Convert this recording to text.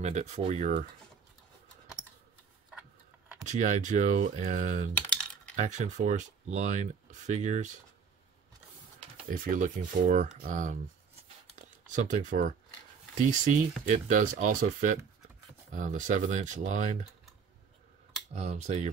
Recommend it for your G.I. Joe and Action Force line figures. If you're looking for something for DC, it does also fit the 7-inch line. Say you're